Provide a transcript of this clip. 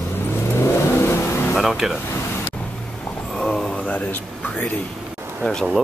I don't get it. Oh, that is pretty. There's a